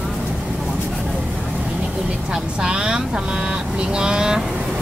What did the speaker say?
Ini kulit samsam sama telinga.